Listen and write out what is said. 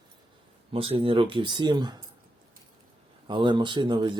Машині років 7, але машина.